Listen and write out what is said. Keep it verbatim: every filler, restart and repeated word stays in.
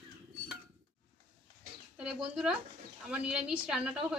তাহলে বন্ধুরা, আমার নিরামিষ রান্নাটাও হয়ে।